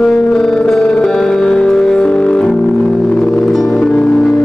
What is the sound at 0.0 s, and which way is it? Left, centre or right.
Music, centre.